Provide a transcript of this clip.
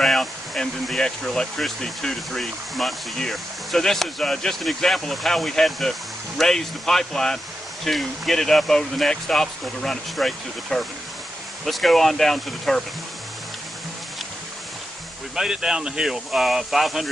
Ground, and then the extra electricity 2 to 3 months a year. So this is just an example of how we had to raise the pipeline to get it up over the next obstacle to run it straight to the turbine. Let's go on down to the turbine. We've made it down the hill, 500